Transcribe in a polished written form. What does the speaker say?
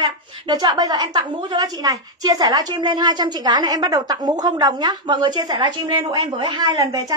Được chưa? Bây giờ em tặng mũ cho các chị này. Chia sẻ livestream lên 200 chị gái này, em bắt đầu tặng mũ không đồng nhá. Mọi người chia sẻ livestream lên hộ em với hai lần về trang.